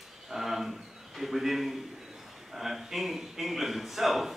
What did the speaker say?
Within England itself,